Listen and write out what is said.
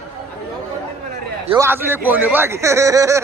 येऊ अजून एक फोन आहे बघ.